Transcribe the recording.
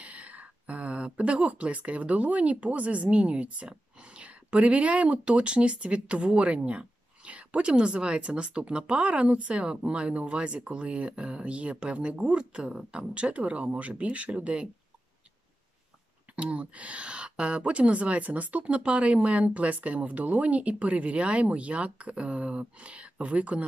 Педагог плескає в долоні, пози змінюються. Перевіряємо точність відтворення. Потім називається наступна пара, ну це маю на увазі, коли є певний гурт, там четверо, а може більше людей. От. Потім називається наступна пара імен, плескаємо в долоні і перевіряємо, як виконали.